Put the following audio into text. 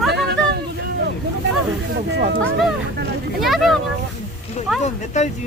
감사합니다. 안녕하세요. 안녕하세요. 이건 내 딸.